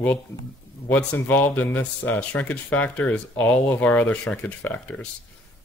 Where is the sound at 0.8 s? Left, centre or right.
Left.